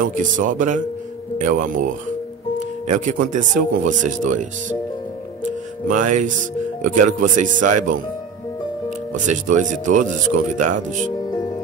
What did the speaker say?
O que sobra é o amor. É o que aconteceu com vocês dois. Mas eu quero que vocês saibam, vocês dois e todos os convidados,